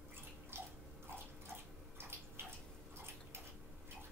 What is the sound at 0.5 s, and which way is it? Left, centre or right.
Biting, right.